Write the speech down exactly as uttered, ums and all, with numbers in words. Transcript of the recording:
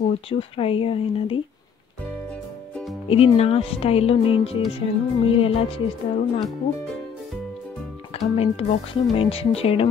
Fry అయినది. ఇది నా స్టైల్లో నేను చేశాను. మీరు ఎలా చేస్తారో నాకు కమెంట్ బాక్స్లో మెన్షన్ చేయడం.